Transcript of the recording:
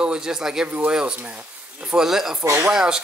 Is just like everywhere else, man. For a while,